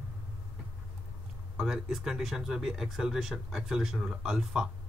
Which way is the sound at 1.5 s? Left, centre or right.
Centre.